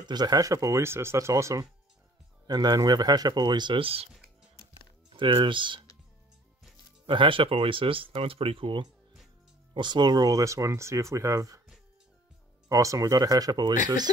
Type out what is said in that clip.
There's a Hashep Oasis. That's awesome. And then we have a Hashep Oasis. There's a Hashep Oasis. That one's pretty cool. We'll slow roll this one, see if we have... Awesome, we got a Hashep Oasis.